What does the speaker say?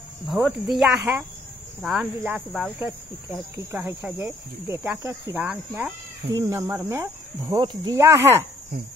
Vote दिया है रामविलास बाबू के, की कहै छै जे बेटा के चिरान में 3 नंबर में वोट दिया है।